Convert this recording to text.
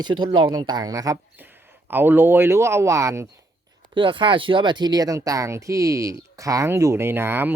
ชุดทดลองต่างๆนะครับ เอาโรยหรือว่าเอาหว่าน เพื่อฆ่าเชื้อแบคทีเรียต่างๆ ที่ค้างอยู่ในน้ำ